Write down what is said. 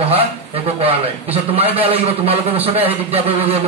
একো কৰা নাই। পিছত তোমাৰে বেয়া লাগিব, তোমালোকৰ ওচৰতে আহি দিগদাৰ কৰিব যে।